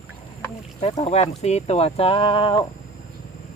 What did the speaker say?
ได้ป๋าแว่นสี่ตั๋วเจ้า